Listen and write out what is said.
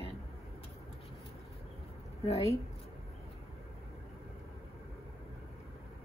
Right?